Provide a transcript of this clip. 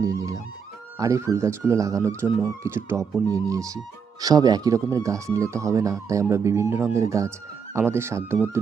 নিয়ে নিলাম। আর এই ফুল গাছগুলো লাগানোর জন্য কিছু টবও নিয়ে নিয়েছি। সব একই রকমের গাছ নিলে তো হবে না, তাই আমরা বিভিন্ন রঙের গাছ আমাদের সাধ্যমতো।